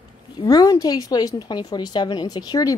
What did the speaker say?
Ruin takes place in 2047 and Security